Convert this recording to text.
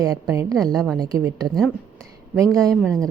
Add பண்ணிவிட்டு நல்லா வணக்கி விட்டுருங்க. வெங்காயம் வணங்குற.